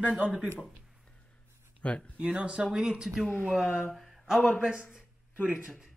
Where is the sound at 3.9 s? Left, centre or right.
Centre.